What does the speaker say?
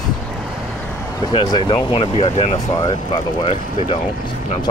Because they don't want to be identified, by the way. They don't. And I'm